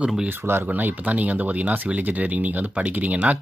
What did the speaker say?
ரொம்ப யூஸ்ஃபுல்லாக இருக்கும்னா, இப்போ தான் நீங்கள் வந்து பார்த்தீங்கன்னா சிவில் இன்ஜினியரிங் நீங்கள் வந்து படிக்கிறீங்கன்னா.